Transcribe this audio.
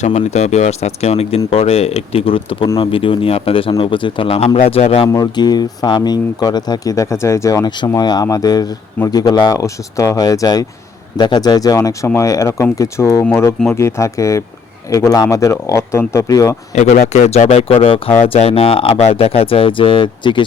সম্মানিত ভিউয়ার্স, আজকে অনেকদিন পরে একটি গুরুত্বপূর্ণ ভিডিও নিয়ে আপনাদের সামনে উপস্থিত হলাম। আমরা যারা মুরগির ফার্মিং করে থাকি, দেখা যায় যে অনেক সময় আমাদের মুরগিগুলা অসুস্থ হয়ে যায়। দেখা যায় যে অনেক সময় এরকম কিছু মোরগ মুরগি থাকে, এগুলো আমাদের অত্যন্ত প্রিয়, এগুলাকে জবাই করে খাওয়া যায় না। আবার দেখা যায় যে চিকিৎসা।